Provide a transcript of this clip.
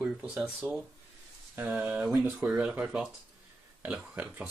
7-processor. Windows 7 är det självklart. Eller självklart.